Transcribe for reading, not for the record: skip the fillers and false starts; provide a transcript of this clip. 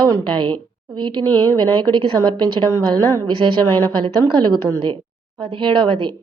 ఉంటాయి. వీటిని వినాయకుడికి సమర్పించడం వలన విశేషమైన ఫలితం కలుగుతుంది. 17వది.